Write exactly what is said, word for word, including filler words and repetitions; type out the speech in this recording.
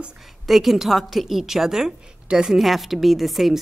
They can talk to each other. Doesn't have to be the same.